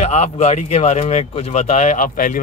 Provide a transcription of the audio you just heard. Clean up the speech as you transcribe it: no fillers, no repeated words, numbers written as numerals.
आप गाड़ी के बारे में कुछ बताएं, आप पहली।